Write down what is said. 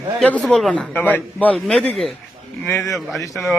কেউ কিছু বলবে না। বল মেয়েদিকে। মেয়েদের রাজস্থানে।